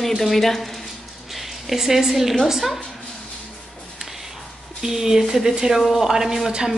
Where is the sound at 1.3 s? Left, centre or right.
Centre.